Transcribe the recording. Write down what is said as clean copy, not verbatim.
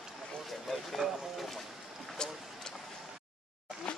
អូតែនៅជើងមក។